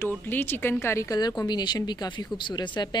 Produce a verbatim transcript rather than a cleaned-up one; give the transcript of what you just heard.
Totally chikankari colour combination भी काफ़ी खूबसूरत सा है।